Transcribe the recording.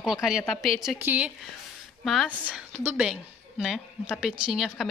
Colocaria tapete aqui, mas tudo bem, né? Um tapetinho ia ficar.